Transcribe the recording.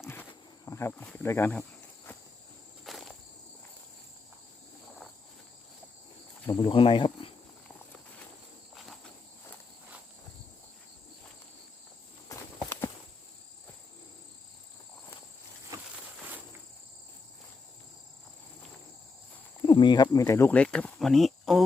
มาครับเก็บด้วยกันครับ ลงไปดูข้างในครับ มีครับ มีแต่ลูกเล็กครับ วันนี้โอ้